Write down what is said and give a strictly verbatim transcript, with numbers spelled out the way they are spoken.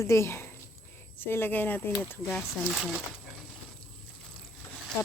So ilagay natin ito hugasan dyan.